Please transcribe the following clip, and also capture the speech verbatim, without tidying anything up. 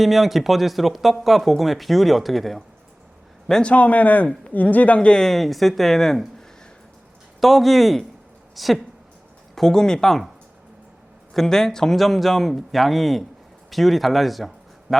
깊어질수록 떡과 복음의 비율이 어떻게 돼요? 맨 처음에는 인지 단계에 있을 때에는 떡이 십, 복음이 빵. 근데 점점점 양이 비율이 달라지죠.